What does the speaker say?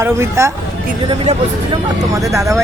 পারমিতা তিনজনে মিলে বসেছিলাম, আর তোমাদের দাদাভাই।